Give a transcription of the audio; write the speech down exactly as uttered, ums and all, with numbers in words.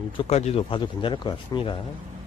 이쪽까지도 봐도 괜찮을 것 같습니다.